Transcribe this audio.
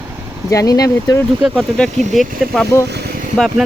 জানি না ভেতরে ঢুকে কতটা কি দেখতে পাবো বা আপনার।